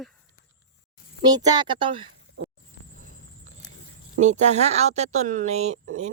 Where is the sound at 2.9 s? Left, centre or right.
Right.